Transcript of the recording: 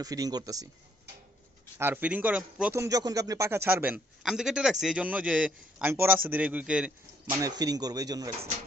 Feeding করতেছি। আর feeding করার প্রথম যখন আপনি পাখা ছাড়বেন, আমি তো কেটে রাখছি এই জন্য যে আমি পর আস্তে ধীরে এগুলিকে মানে ফিডিং করবো, এই জন্য রাখছি।